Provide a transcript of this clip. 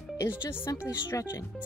is just simply stretching.